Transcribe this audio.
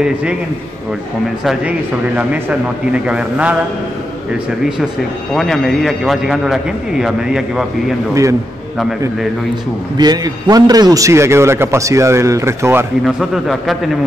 Lleguen o el comensal llegue y sobre la mesa no tiene que haber nada. El servicio se pone a medida que va llegando la gente y a medida que va pidiendo los insumos. Bien, ¿cuán reducida quedó la capacidad del restobar? Y nosotros acá tenemos